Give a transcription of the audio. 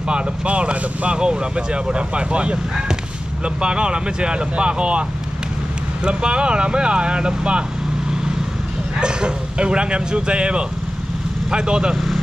200来200块有人欲食无？200块，200块有人欲食，200块啊，200块有人欲爱啊，200。欸，有人嫌伤济的无？太多的。